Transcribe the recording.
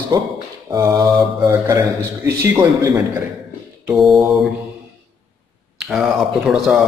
इसको करें, इसी को इम्प्लीमेंट करें। तो आपको थोड़ा सा।